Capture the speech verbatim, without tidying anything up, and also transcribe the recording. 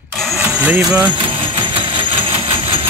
Lever.